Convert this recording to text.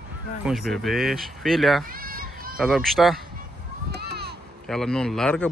Com os bebês. Filha, estás a gostar? Ela não larga.